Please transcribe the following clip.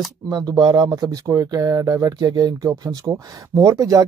दोबारा मतलब इसको एक डाइवर्ट किया गया इनके ऑप्शंस को। मोर पे जाके।